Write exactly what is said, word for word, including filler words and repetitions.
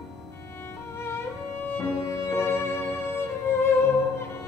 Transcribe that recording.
(no speech)